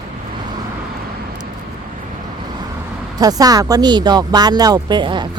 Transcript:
ถ้าช้ากว่านี้ดอกบานแล้ว